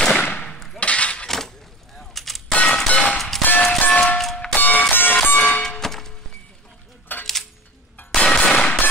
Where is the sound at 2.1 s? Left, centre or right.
Centre.